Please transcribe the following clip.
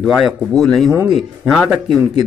दुआएं कबूल नहीं होंगी, यहाँ तक कि उनकी।